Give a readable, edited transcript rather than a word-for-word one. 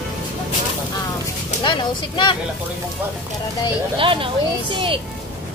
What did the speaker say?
Ah, wala, nausik na. Tara day. Wala, nausik.